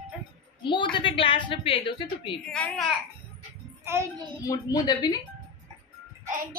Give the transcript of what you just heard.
ମୁଁ ତତେ ଗ୍ଲାସରେ ପିଆଇ ଦଉଛି, ତୁ ପିଇବୁ। ମୁଁ ଦେବିନି।